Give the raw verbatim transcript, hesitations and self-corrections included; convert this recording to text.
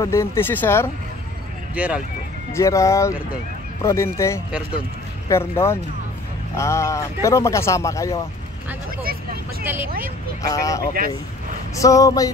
Prudente si Sir Gerald po. Gerald Perdon. Prudente Perdon. Perdon. Ah, pero magkasama kayo. Ano po, magkalipin po. Ah, okay. So may